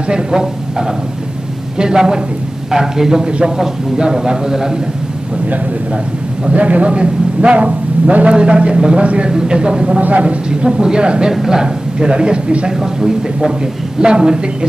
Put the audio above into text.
Acerco a la muerte. ¿Qué es la muerte? Aquello que yo construyo a lo largo de la vida. Pues mira qué desgracia. O sea que no es la desgracia, lo que pasa es lo que tú no sabes. Si tú pudieras ver claro, te darías prisa en construirte, porque la muerte es